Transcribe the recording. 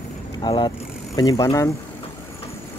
Alat penyimpanan.